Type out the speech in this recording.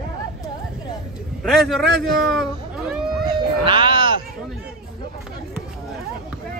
Recio, recio. Ah.